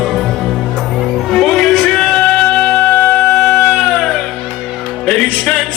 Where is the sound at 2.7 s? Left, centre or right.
Left.